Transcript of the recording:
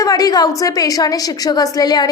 वाडी गावचे पेशाने शिक्षक असलेले आणि